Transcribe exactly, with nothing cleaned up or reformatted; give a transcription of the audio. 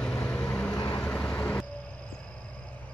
(no speech)